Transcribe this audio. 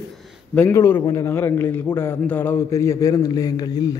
பெங்களூரு போன்ற நகரங்களில் கூட அந்த அளவு பெரிய பேருந்து நிலையங்கள் இல்லை.